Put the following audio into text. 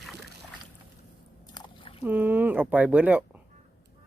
เอาไปเบิดแล้ว